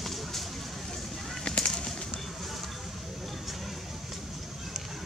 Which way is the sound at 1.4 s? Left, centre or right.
Left.